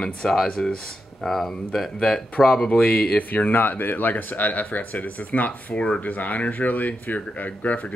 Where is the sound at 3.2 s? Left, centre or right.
Left.